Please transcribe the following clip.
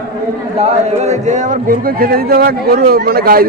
এবারে যে আবার গরুকে খেতে দিতে হবে, গরু মানে গায়ে।